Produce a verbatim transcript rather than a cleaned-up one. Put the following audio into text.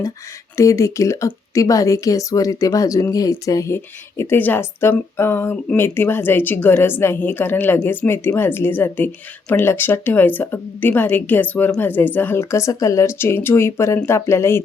ते देखील अगदी बारीक गॅसवर इथे भाजून घ्यायचे आहे. इथे जास्त मेथी भाजायची गरज नाही, कारण लगेच मेथी भाजली जाते. पण लक्षात ठेवायचं, अगदी बारीक गॅसवर भाजायचं. हलकासा कलर चेंज होईपर्यंत आपल्याला.